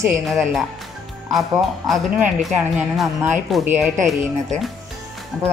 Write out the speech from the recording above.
ചെയ്യുന്നതല്ല. അപ്പോൾ അതിന് വേണ്ടിയിട്ടാണ് ഞാൻ നന്നായി പൊടിയായിട്ട് അരിയുന്നത്. അപ്പോൾ.